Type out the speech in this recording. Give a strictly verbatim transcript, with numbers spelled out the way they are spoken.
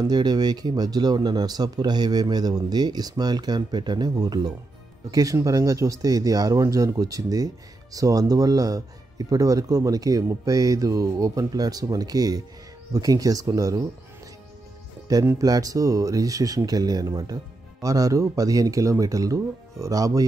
నాందేడ్ హైవేకి మధ్యలో ఉన్న నర్సాపూర్ హైవే మీద ఉంది, ఇస్మాయిల్ ఖాన్ పేట అనే ఊర్లో. లొకేషన్ పరంగా చూస్తే ఇది are one జోన్కి వచ్చింది. సో అందువల్ల ఇప్పటి వరకు మనకి ముప్పై ఐదు ఓపెన్ ప్లాట్స్ మనకి బుకింగ్ చేసుకున్నారు. టెన్ ప్లాట్స్ రిజిస్ట్రేషన్కి వెళ్ళాయి అనమాట. ఆర్ఆర్ పదిహేను కిలోమీటర్లు రాబోయే.